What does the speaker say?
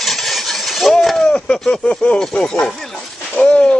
Oh! Oh!